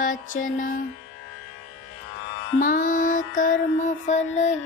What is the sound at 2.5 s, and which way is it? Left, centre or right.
Mantra, left.